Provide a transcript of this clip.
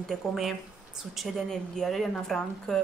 Come succede nel diario di Anna Frank.